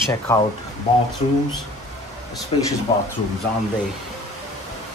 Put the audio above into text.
Check out bathrooms, spacious bathrooms, aren't they?